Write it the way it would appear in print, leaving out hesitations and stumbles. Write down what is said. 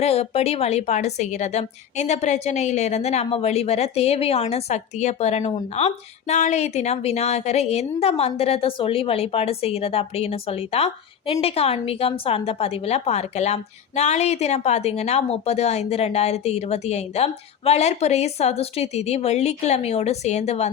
எப்படி வழிபாடு செய்கிறது, இந்த பிரச்சனையிலிருந்து நம்ம வெளிவர தேவையான சக்தியை பெறணும்னா நாளைய தினம் விநாயகரை எந்த மந்திரத்தை சொல்லி வழிபாடு செய்கிறது அப்படின்னு சொல்லிதான் இன்றைக்கு ஆன்மீகம் சார்ந்த பதிவில் பார்க்கலாம். நாளைய தினம் பார்த்தீங்கன்னா 30/5/2025 வளர்பிறை சதுஷ்டி திதி வெள்ளிக்கிழமையோடு சேர்ந்து.